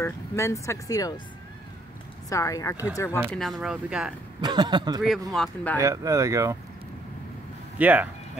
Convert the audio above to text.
Men's tuxedos. Sorry, our kids are walking down the road. We got three of them walking by. Yeah, there they go. Yeah.